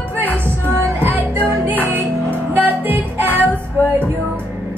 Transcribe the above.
Celebration, I don't need nothing else but you.